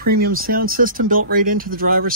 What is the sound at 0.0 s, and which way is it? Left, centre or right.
Speech, right.